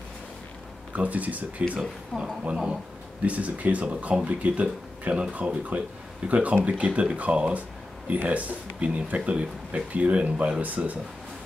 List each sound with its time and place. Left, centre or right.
0.9 s speech: right
1.8 s speech: centre
3.2 s speech: right